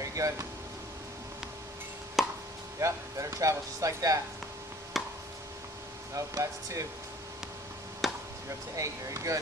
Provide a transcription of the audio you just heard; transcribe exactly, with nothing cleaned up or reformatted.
Very good. Yep, better travel just like that. Nope, that's two. So you're up to eight. Very good.